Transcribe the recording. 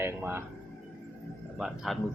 งมา สามารถชาร์จมือ